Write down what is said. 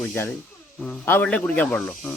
കുടിച്ചാൽ ആ വെള്ളം കുടിക്കാൻ പാടുള്ളൂ.